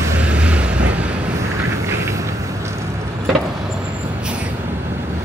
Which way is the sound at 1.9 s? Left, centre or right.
Right.